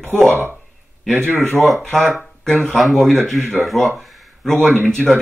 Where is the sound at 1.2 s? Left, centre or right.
Right.